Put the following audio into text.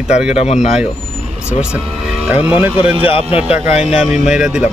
Target আমার নাইও, বুঝতে পারছেন? এখন মনে করেন যে আপনার টাকা আইনে আমি মেরা দিলাম।